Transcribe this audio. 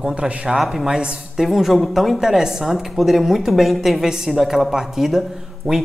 Contra a Chape, mas teve um jogo tão interessante que poderia muito bem ter vencido aquela partida. O